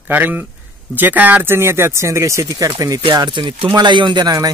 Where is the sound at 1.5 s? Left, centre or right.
Right.